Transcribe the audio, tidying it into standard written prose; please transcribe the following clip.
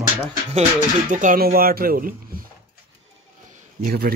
दुकानों बाट रे होलु।